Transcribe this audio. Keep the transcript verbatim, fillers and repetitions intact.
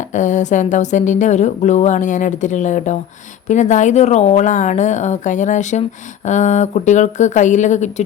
Seven തൗസൻഡിന്റെ ഒരു glue ആണ് ഞാൻ എടുത്തിട്ടുള്ളത് കേട്ടോ. പിന്നെ ഇതാ ഇത് റോളാണ്. കഴിഞ്ഞ പ്രാവശ്യം കുട്ടികൾക്ക് കയ്യിലൊക്കെ.